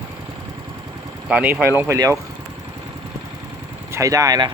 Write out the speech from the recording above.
ตอนนี้ไฟลงไฟเลี้ยว ใช้ได้นะ